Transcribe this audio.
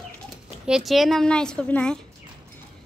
ये चेन हम ना इसको भी ना है।